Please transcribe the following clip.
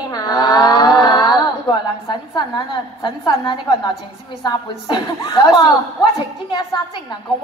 好。你看人闪闪啊，那闪闪啊，你看若穿啥物衫本水，然后是我穿这领衫，正人讲。